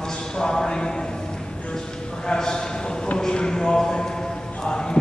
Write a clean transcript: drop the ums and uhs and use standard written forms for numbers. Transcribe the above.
This property. There's perhaps foreclosure in the offing. He